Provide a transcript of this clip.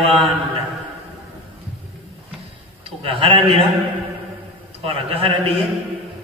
Rwanda tugaharanira, twaragaharaniye.